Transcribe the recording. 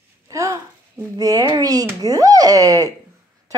Very good.